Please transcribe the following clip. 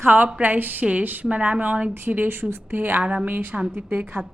খাওয়া প্রায় শেষ, মানে আমি অনেক ধীরে সুস্থে আরামে শান্তিতে খাচ্ছি।